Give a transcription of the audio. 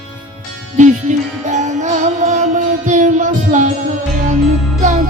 Düştüm ben ağlamadım asla karanlıktan.